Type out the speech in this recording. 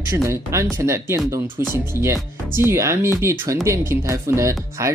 智能、安全的电动出行体验。基于 MEB 纯电平台赋能，还。